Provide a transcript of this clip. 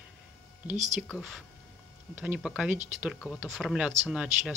листиков. Вот они пока, видите, только вот оформляться начали.